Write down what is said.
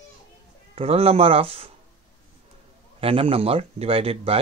Total number of random number divided by.